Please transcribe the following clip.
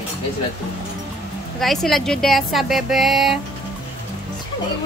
Guys, sila to. Guys, sila Judesa, bebe.